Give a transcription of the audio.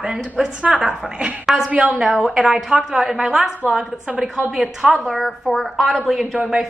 It's not that funny. As we all know, and I talked about in my last vlog that somebody called me a toddler for audibly enjoying my